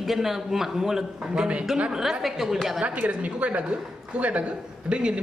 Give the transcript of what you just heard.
Gën a mag moo la gënul respecté wul jabar. La Tigresse mi ku koy dagg, ku koy dagg, dégg ngeen.